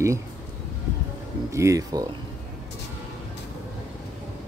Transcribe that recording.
Beautiful.